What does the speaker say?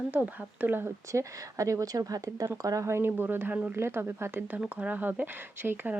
তো ভাপ তোলা হচ্ছে। আর এবছর ভাতের ধান করা হয়নি, বোরো ধান উঠলে তবে ভাতের ধান করা হবে, সেই কারণে।